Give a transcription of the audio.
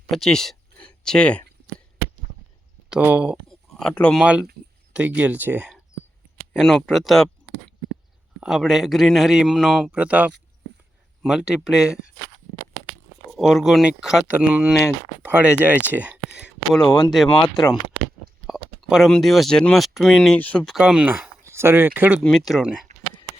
25 છે. તો આટલો માલ થઈ ગયેલ છે. એનો પ્રતાપ આપણે ગ્રીનહરીનો પ્રતાપ મલ્ટીપ્લે ઓર્ગોનિક ખાતરને ફાળે જાય છે. બોલો વંદે માતરમ. પરમ દિવસ જન્માષ્ટમીની શુભકામના સર્વે ખેડૂત મિત્રોને.